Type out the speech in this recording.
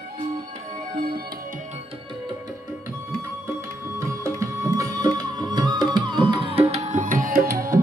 (no speech)